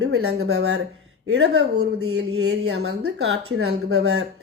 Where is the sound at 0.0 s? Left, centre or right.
Right.